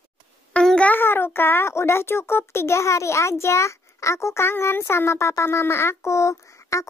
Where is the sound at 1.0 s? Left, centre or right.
Left.